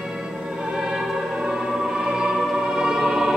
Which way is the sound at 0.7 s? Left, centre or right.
Centre.